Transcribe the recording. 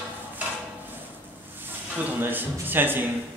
不同的象形。